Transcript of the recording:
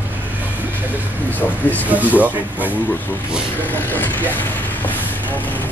And just a piece of biscuits, yeah. We got some, we got some. Yeah.